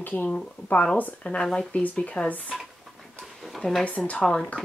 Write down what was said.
Drinking bottles, and I like these because they're nice and tall and clear.